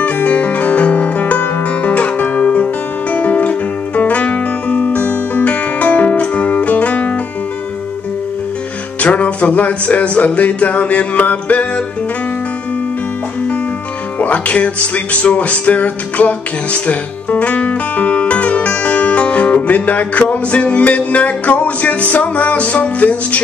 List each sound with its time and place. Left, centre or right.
0.0 s music: left
9.0 s music: left
14.1 s music: left